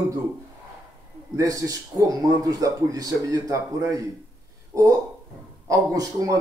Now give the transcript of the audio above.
Nesses comandos da Polícia Militar por aí. Ou alguns comandantes.